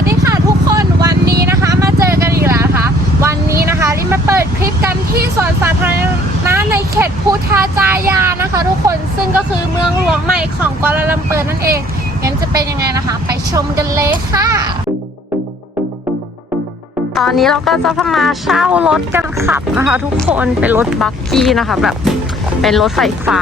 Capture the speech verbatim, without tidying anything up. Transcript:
สวัสดีค่ะทุกคนวันนี้นะคะมาเจอกันอีกแล้วนะคะ วันนี้นะคะรีบมาเปิดคลิปกันที่สวนสาธารณะในเขตพุทธาจายานะคะ ทุกคนซึ่งก็คือเมืองหลวงใหม่ของกัวลาลัมเปอร์นั่นเองงั้นจะเป็นยังไงนะคะ ไปชมกันเลยค่ะ ตอนนี้เราก็จะมาเช่ารถกันขับนะคะ ทุกคนเป็นรถ buggy นะคะ แบบ เป็นรถไฟฟ้า